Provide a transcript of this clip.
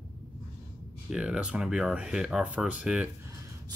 Yeah, that's going to be our hit, our first hit.